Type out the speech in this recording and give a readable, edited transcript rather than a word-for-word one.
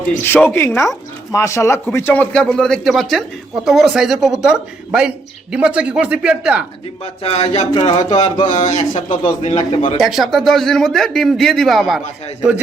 Shocking না? মাশাআল্লাহ, খুবই চমৎকার বন্ধুরা দেখতে পাচ্ছেন কত বড় সাইজের কবুতর। ভাই, ডিম বাচ্চা কি করছে পিয়ারটা? ডিম বাচ্চা এই যে আপনার হয়তো আর এক সপ্তাহ 10 দিন লাগতে পারে। এক সপ্তাহ 10 দিনের মধ্যে ডিম দিয়ে দিবা আবার। তো।